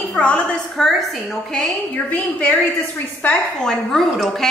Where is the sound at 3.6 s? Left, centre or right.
Centre.